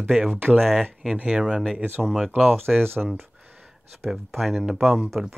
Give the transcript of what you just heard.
A bit of glare in here and it's on my glasses and it's a bit of a pain in the bum, but the